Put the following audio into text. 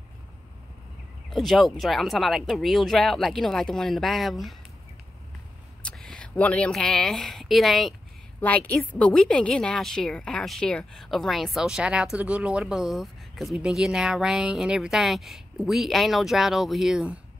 A joke drought. I'm talking about like the real drought. Like, you know, like the one in the Bible. One of them kind. It ain't like it's, but we've been getting our share of rain. So shout out to the good Lord above, because we've been getting our rain and everything. We ain't no drought over here.